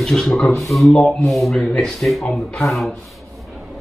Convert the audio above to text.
Just look a lot more realistic on the panel.